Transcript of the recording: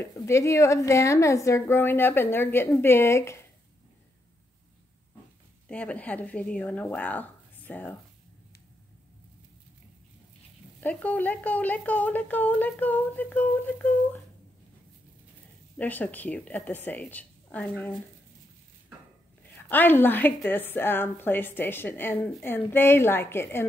Video of them as they're growing up and they're getting big. They haven't had a video in a while, so. Let go, let go, let go, let go, let go, let go, let go. They're so cute at this age. I mean, I like this PlayStation, and they like it. And